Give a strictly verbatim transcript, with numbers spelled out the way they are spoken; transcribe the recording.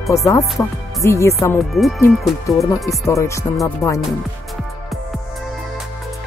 Козацтва з її самобутнім культурно-історичним надбанням.